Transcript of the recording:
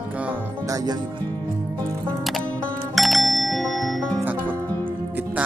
ก็ได้เยอะอยู่ครับ ฝากกด ติดตาม